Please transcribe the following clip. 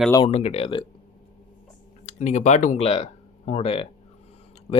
எல்லாம் ஒன்றும் கிடையாது. நீங்கள் பாட்டு உங்களோட.